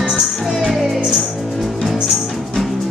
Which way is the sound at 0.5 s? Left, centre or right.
Centre.